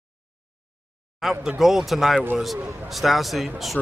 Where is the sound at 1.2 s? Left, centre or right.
Centre.